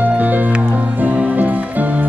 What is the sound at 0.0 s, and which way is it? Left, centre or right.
Music, right.